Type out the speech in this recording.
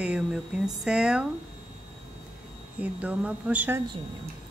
O meu pincel e dou uma puxadinha.